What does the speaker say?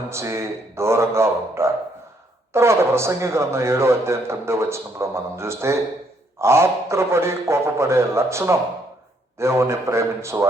నుంచి దూరంగా ఉంటాడు. తర్వాత ప్రసంగి గ్రంథం 7వ అధ్యాయం 9వ వచనంలో మనం చూస్తే, ఆత్రపడి కోపపడే లక్షణం దేవుణ్ణి ప్రేమించు.